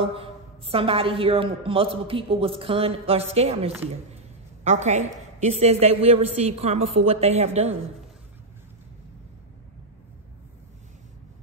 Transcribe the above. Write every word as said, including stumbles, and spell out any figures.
Somebody here, multiple people was con or scammers here. Okay? It says they will receive karma for what they have done.